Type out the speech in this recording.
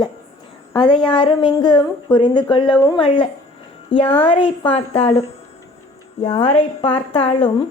அதை யாரும் இங்கும் புரிந்து கொள்ளவும் அல்ல. யாரை பார்த்தாலும்.